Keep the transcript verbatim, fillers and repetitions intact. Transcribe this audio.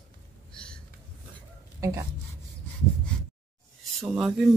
Vem cá. São nove e